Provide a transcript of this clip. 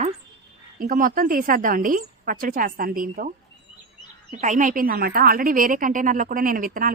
ఇంకా మొత్తం తీసేద్దామండి, పచ్చడి చేస్తాను దీంతో. టైం అయిపోయింది అనమాట. ఆల్రెడీ వేరే కంటైనర్లో కూడా నేను విత్తనాలు.